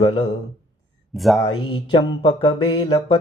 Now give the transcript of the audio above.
जाई चंपक बेलपत्र.